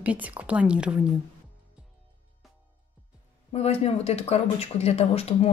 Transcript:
Приступить к планированию. Мы возьмем вот эту коробочку для того, чтобы